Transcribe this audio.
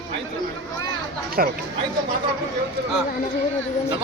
Sir, okay.